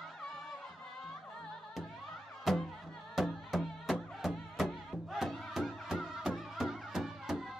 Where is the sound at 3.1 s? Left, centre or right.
Centre.